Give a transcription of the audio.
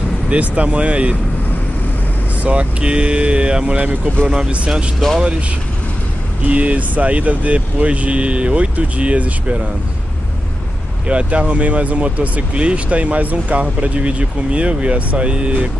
Desse tamanho aí. Só que a mulher me cobrou 900 dólares e saída depois de 8 dias esperando. Eu até arrumei mais um motociclista e mais um carro para dividir comigo, ia sair.